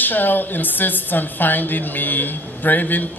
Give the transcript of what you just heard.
Shell insists on finding me, braving.